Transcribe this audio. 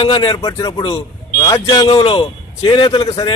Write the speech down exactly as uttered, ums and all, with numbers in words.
రాజ్యాంగాన్ని ఏర్పరిచినప్పుడు రాజ్యాంగంలో చేనేతలకు సరైన